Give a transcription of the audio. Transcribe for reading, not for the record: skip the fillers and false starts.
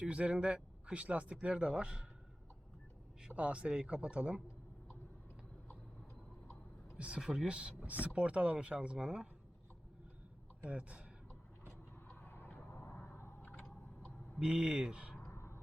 Üzerinde kış lastikleri de var. Şu ASR'yi kapatalım. Bir 0-100. Sport alalım şanzımanı. Evet. 1.